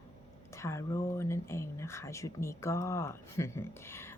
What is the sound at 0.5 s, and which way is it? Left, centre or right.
Speech, centre.